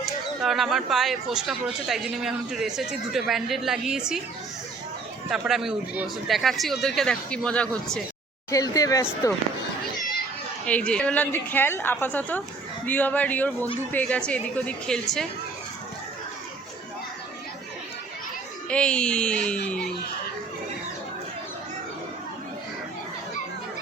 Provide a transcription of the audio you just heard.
কারণ আমার পায়ে ফোসকা পড়েছে, তাই জন্য আমি এখন একটু রেস্ট আছি। দুটো ব্যান্ডেড লাগিয়েছি, তারপরে আমি উঠবো। দেখাচ্ছি ওদেরকে, দেখো কি মজা করছে, খেলতে ব্যস্ত। এই যে বললাম যে খেল আপাতত। রিও আবার রিওর বন্ধু পেয়ে গেছে, এদিক ওদিক খেলছে। এই।